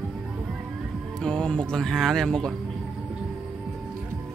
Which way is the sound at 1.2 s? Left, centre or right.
Centre.